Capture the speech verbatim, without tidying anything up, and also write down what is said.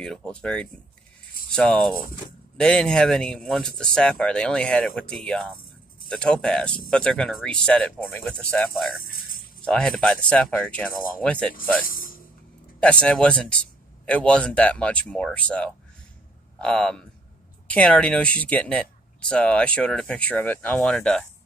Beautiful. It's very so they didn't have any ones with the sapphire. They only had it with the um, the topaz, but they're gonna reset it for me with the sapphire. So I had to buy the sapphire gem along with it, but that's it wasn't it wasn't that much more. So um, Can already knows she's getting it, so I showed her the picture of it. I wanted to.